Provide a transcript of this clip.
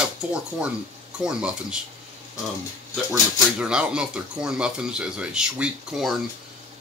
Have four corn muffins that were in the freezer, and I don't know if they're corn muffins as a sweet corn.